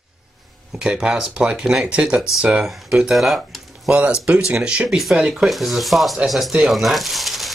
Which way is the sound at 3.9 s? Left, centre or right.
Centre.